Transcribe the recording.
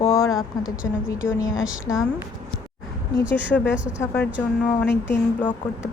পর আপনাদের জন্য ভিডিও নিয়ে আসলাম। নিজস্ব ব্যস্ত থাকার জন্য অনেক দিন ব্লগ করতে।